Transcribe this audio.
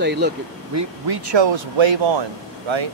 Say, look, we chose WaveOn, right?